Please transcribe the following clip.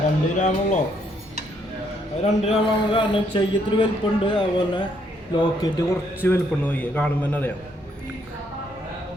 2 ഗ്രാമുള്ളോ? അത് 2 ഗ്രാമാകുമ്പോൾ കാരണം ചെയ്യത്തിരി വലിപ്പമുണ്ട്, അതുപോലെ ലോക്കറ്റ് കുറച്ച് വലിപ്പമുണ്ട്. നോക്കിയാൽ കാണുമ്പോൾ തന്നെ അറിയാം.